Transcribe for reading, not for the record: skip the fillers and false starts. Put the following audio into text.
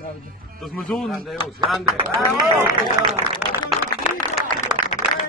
Dass mer soen. Grande.